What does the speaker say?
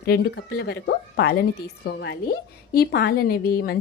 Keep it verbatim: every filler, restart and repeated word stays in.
రెండు కప్పుల వరకు పాలని తీసుకోవాలి. ఈ పాలనేవి మంచి.